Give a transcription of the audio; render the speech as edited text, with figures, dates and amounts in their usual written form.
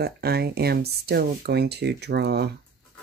But I am still going to draw.